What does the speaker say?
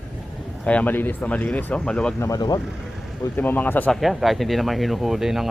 Kaya malinis na malinis, oh, maluwag na maluwag. Ultimo mga sasakyan, kahit hindi naman hinuhuli ng